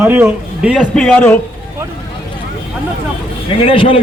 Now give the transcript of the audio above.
మరియు డిఎస్పి గారు వెంకటేశ్వర.